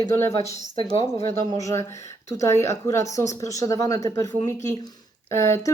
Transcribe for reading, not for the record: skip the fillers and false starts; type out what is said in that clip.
Dolewać z tego, bo wiadomo, że tutaj akurat są sprzedawane te perfumiki.